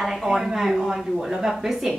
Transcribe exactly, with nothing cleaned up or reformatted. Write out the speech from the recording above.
On You on You แล้วแบบด้วยเสียง